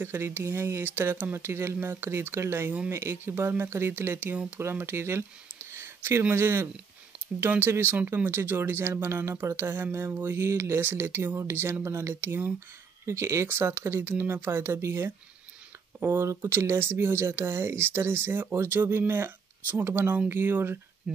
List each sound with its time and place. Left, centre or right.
0.0 s speech: right
5.7 s a sound: right
6.3 s speech: right
13.0 s speech: right